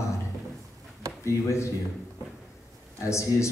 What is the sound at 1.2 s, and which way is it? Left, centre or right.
Speech, left.